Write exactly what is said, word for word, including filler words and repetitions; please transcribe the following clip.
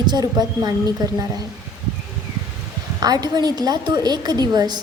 रूपात मांडणी करणार आहे. आठवणीतला तो एक दिवस.